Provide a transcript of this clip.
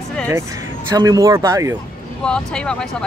It is. Okay. Tell me more about you. Well, I'll tell you about myself.